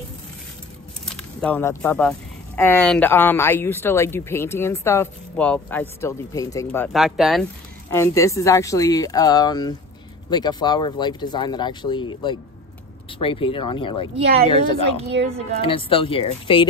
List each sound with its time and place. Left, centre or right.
1.0 s speech: centre
7.9 s speech: centre
13.2 s speech: centre
14.1 s a woman's voice: right
15.6 s speech: centre